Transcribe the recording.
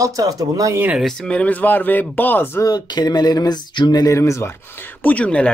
Alt tarafta bulunan yine resimlerimiz var ve bazı kelimelerimiz, cümlelerimiz var. Bu cümleler